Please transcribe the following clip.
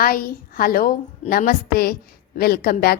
Hi, hello, నమస్తే, welcome back.